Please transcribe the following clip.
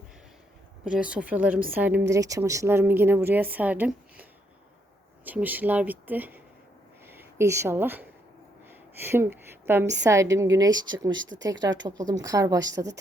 Buraya sofralarımı serdim. Direkt çamaşırlarımı yine buraya serdim. Çamaşırlar bitti. İnşallah. Ben bir serdim. Güneş çıkmıştı. Tekrar topladım. Kar başladı.